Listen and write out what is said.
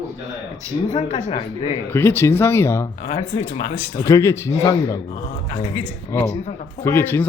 진상까지는 아닌데 그게 진상이야. 아, 말씀이 좀 많으시더라고요. 그게 진상이라고. 아, 그게 진상 다 그게 진상.